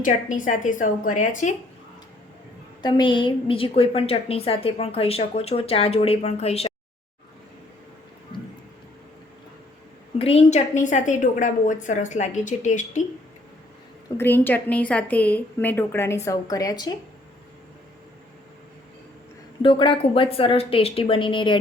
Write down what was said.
ચટણી સાથે સર્વ કર્યા છે. તમે બીજી કોઈ પણ ચટણી સાથે પણ ખાઈ શકો છો, ચા જોડે પણ ખાઈ શકો. ગ્રીન ચટણી સાથે ઢોકળા બહુ જ સરસ લાગે છે, ટેસ્ટી. તો ગ્રીન ચટણી સાથે મેં ઢોકળાને સર્વ કર્યા છે. ઢોકળા ખૂબ જ સરસ ટેસ્ટી બનીને રેડી.